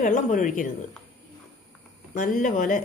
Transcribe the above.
വെള്ളം പോലും ഒഴിക്കരുത്. നല്ലപോലെ.